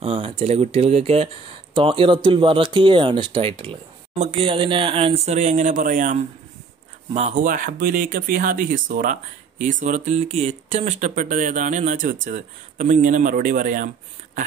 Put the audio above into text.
ചില കുട്ടികൾക്കൊക്കെ ത്വാഇറത്തുൽ വറഖിയയാണ് ഇഷ്ടമായിട്ടുള്ളത്. നമുക്ക് അതിനെ ആൻസർ എങ്ങനെ പറയാം? മാഹുവ അഹബ്ബു ഇലൈക ഫി ഹാദിഹി സൂറ, ഈ സൂറത്തിൽ എനിക്ക് ഏറ്റവും ഇഷ്ടപ്പെട്ടത് ഏതാണ് എന്നാണ് ചോദിച്ചത്. അപ്പം ഇങ്ങനെ മറുപടി പറയാം.